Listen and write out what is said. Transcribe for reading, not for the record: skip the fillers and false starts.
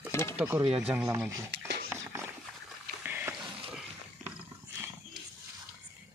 मुक्त करूया जंगलामध्ये.